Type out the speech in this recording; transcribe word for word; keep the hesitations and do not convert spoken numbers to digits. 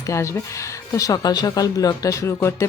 আসবে। তো সকাল সকাল ব্লগটা শুরু করতে।